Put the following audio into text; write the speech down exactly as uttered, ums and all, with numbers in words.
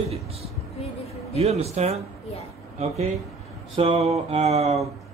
Digits. Three different Do you understand? Yeah. Okay. So uh,